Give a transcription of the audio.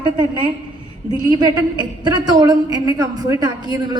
തന്നെ ദിലീപേട്ടൻ എത്രത്തോളം എന്നെ കംഫേർട്ട് ആക്കി എന്നുള്ളത്.